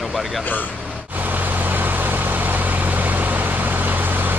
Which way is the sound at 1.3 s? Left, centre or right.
Right.